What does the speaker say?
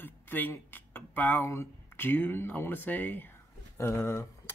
I think about June, I want to say.